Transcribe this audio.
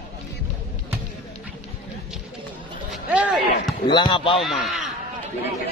Bilang apa, Oma?